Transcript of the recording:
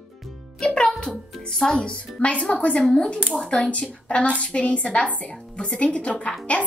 E pronto, só isso. Mas uma coisa muito importante para nossa experiência dar certo. Você tem que trocar essa